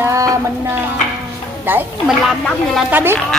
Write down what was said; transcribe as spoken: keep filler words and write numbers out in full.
Mình để mình làm đông thì là ta biết.